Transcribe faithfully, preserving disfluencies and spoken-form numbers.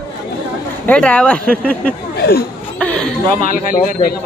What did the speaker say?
हे driver. पूरा माल खाली कर देंगे.